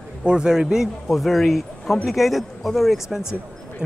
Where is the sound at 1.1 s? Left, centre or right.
Centre.